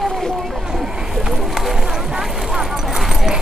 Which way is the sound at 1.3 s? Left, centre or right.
Centre.